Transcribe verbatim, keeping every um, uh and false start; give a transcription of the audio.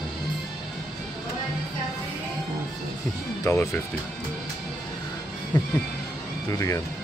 Dollar fifty. Do it again.